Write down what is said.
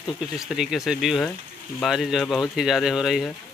तो कुछ इस तरीके से व्यू है। बारिश जो है बहुत ही ज़्यादा हो रही है।